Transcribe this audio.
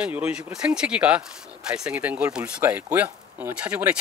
이런 식으로 생채기가 발생이 된 걸 볼 수가 있고요. 차주분의